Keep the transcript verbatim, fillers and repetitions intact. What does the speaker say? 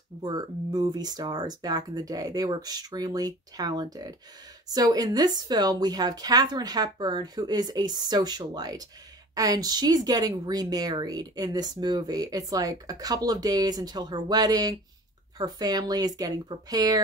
Were movie stars back in the day. They were extremely talented. So in this film, we have Katharine Hepburn, who is a socialite, and she's getting remarried in this movie. It's like a couple of days until her wedding. Her family is getting prepared.